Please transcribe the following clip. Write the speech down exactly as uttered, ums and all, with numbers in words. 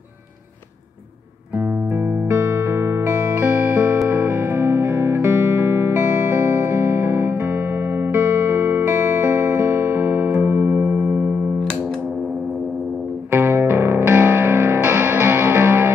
(no speech)